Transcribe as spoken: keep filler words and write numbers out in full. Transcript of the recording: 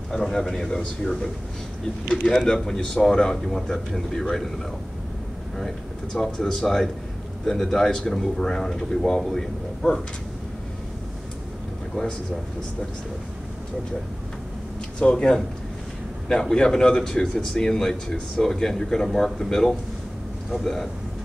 I don't have any of those here, but you, you end up, when you saw it out, you want that pin to be right in the middle. All right? If it's off to the side, then the die is gonna move around, it'll be wobbly and it won't work. Put my glasses on for this next step. Okay. So again, now we have another tooth. It's the inlay tooth. So again, you're gonna mark the middle of that.